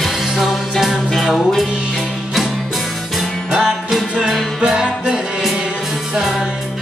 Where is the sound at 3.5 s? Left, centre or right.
Centre.